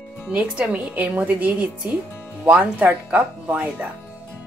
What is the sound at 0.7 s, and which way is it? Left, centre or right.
Speech, right.